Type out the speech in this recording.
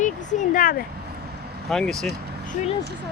İkisi indi abi. Hangisi? Şöyle şu.